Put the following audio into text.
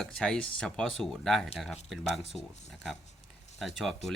ใช้เฉพาะสูตรได้นะครับ เป็นบางสูตรนะครับ ถ้าชอบตัว